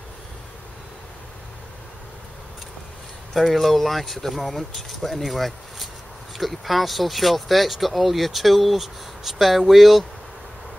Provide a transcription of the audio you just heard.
Very low light at the moment, but anyway, it's got your parcel shelf there, it's got all your tools, spare wheel.